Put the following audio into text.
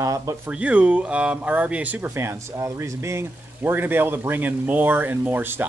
But for you, our RBA super fans, the reason being, we're going to be able to bring in more and more stuff.